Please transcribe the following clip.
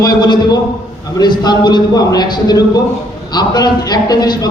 সময় বলে দেবো, আমরা স্থান বলে দেবো, আমরা একসাথে ঢুকবো। আপনারা একটা জিনিস।